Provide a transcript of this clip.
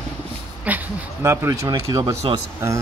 Napravit ćemo neki dobar sos.